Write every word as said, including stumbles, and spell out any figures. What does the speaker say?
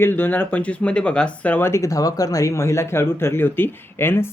दोन हजार पंचवीसमध्ये बघा सर्वाधिक धावा करणारी महिला खेळाडू ठरली होती एन.